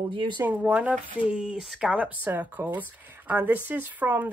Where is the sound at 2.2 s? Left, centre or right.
Right.